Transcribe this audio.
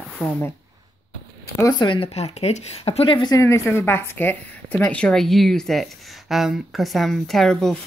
For me. Also in the package, I put everything in this little basket to make sure I use it, because I'm terrible.